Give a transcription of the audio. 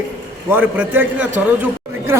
వారు ప్రత్యేకంగా చొరవ విగ్రహం.